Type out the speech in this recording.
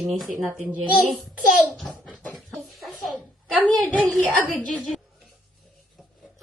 Linisin natin, Jenny. Come here, Jenny. Agay, Jenny.